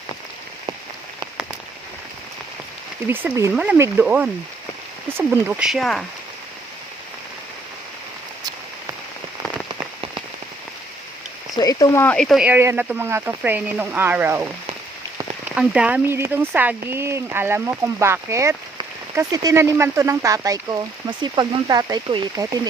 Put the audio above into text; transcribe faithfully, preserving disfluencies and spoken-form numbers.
Ibig sabihin, malamig doon. Sa bundok siya. So, itong, mga, itong area na to mga ka-frenny nung araw. Ang dami ditong saging. Alam mo kung bakit? Kasi tinaniman to ng tatay ko. Masipag ng tatay ko eh. Kahit hindi